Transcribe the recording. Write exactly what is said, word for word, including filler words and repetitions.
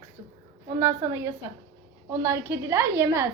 Kızım. Onlar sana yasak. Onlar kediler yemez.